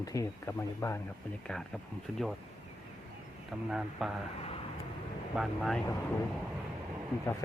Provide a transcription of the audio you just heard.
เทพกลับมาอยู่บ้านครับบรรยากาศครับผมสุดยอด ตำนานป่า บ้านไม้ครับสวย มีกาแฟ